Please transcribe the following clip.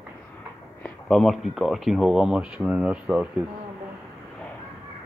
Բա մարդ մի կարգին հողամաս չունենար սարքես։